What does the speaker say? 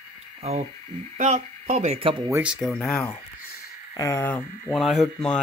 Oh, about probably a couple weeks ago now, when I hooked my